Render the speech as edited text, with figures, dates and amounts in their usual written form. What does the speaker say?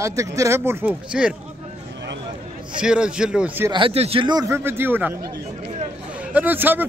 عندك درهم والفوق، سير سير الجلول، سير. هذا الجلول في المديونه. أنا صاحبي.